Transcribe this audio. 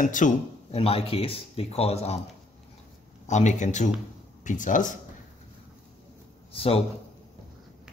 Two in my case, because I'm making two pizzas. So.